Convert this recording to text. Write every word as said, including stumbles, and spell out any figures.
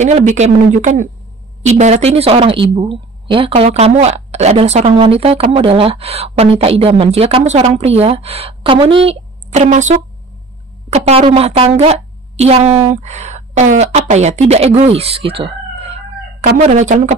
Ini lebih kayak menunjukkan ibaratnya ini seorang ibu ya. Kalau kamu adalah seorang wanita, kamu adalah wanita idaman. Jika kamu seorang pria, kamu ini termasuk kepala rumah tangga yang eh, apa ya, tidak egois gitu. Kamu adalah calon.